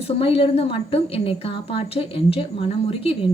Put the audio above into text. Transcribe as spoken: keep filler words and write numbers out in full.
சுமையிலிருந்து மட்டும் என்னை காப்பாற்று என்று மனமுருகி வேண்டும்.